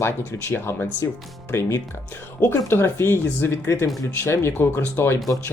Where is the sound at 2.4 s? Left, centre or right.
Left.